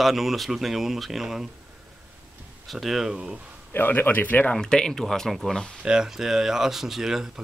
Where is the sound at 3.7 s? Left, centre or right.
Left.